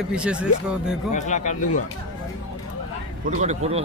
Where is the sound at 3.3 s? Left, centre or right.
Centre.